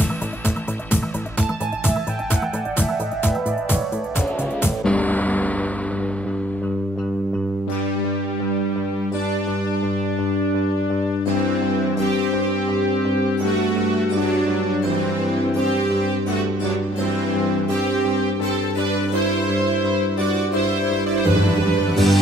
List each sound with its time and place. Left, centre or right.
4.8 s music: left
21.9 s music: centre